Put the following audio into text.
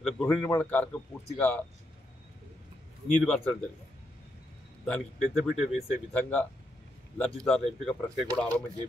ఇలా గృహ నిర్మాణ కార్యక్రమం పూర్తిగా నీరు గార్చడం జరిగింది. దానికి పెద్దపీట వేసే విధంగా లబ్ధిదారుల ఎంపిక ప్రక్రియ కూడా ఆరంభం.